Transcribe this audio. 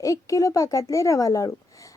1 kilo पाकातले रवा लाडू.